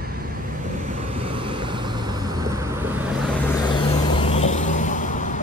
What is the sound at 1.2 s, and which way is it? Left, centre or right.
Vehicle, centre.